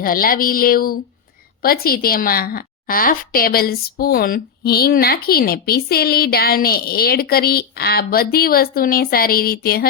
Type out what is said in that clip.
હલાવી લેવું. પછી તેમાં half table spoon હિંગ નાખીને પીસેલી દાળને એડ કરી આ બધી વસ્તુને સારી રીતે.